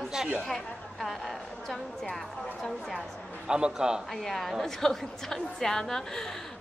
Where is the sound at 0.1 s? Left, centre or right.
Centre.